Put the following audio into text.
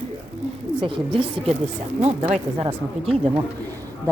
Це хліб 250. Ну, давайте зараз ми підійдемо.